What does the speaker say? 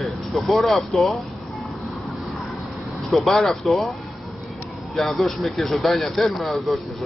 Στο χώρο αυτό, στο μπαρ αυτό, για να δώσουμε και ζωντάνια, θέλουμε να δώσουμε ζωντάνια.